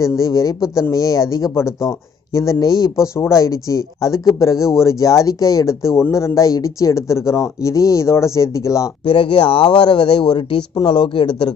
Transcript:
சேர்ந்து விரைப்புத்தன்மையை அதிகப்படுத்தும். இந்த நெய் இப்போ சூடாயிடுச்சு. அதுக்கு பிறகு ஒரு ஜாதிக்காய் எடுத்து 1-2 இடித்து எடுத்துருக்கிறோம். இதையும் இதோட சேர்த்திக்கலாம். பிறகு ஆவார விதை 1 டீஸ்பூன் அளவுக்கு எடுத்துருக்கோம்.